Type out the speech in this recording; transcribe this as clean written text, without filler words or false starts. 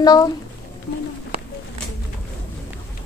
No.